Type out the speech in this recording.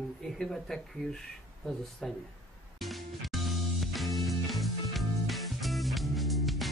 I chyba tak już pozostanie.